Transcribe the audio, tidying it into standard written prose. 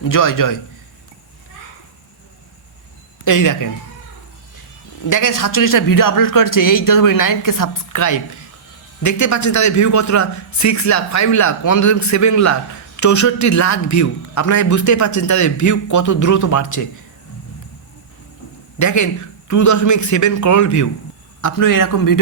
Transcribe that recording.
জয় জয়। এই দেখেন, দেখেন 47টা ভিডিও আপলোড করেছে, 8.9K subscribe. দেখতে পাচ্ছেন তাদের ভিউ কতটা, 6 লাখ, 5 লাখ, 1.7 লাখ, 64 লাখ ভিউ। আপনারা বুঝতেই পারছেন তাদের ভিউ কত দ্রুত বাড়ছে। দেখেন 2.7 ক্রোর ভিউ। আপনিও এরকম ভিডিও।